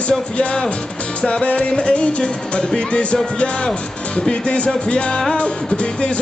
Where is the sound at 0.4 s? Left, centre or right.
Left.